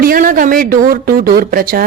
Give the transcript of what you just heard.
હરિયાણા ગામે door to door પ્રચાર.